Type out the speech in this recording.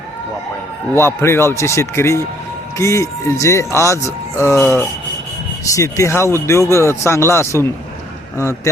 वाफळे गावचे शेतकरी की जे आज शेती हा उद्योग चांगला असून त्या.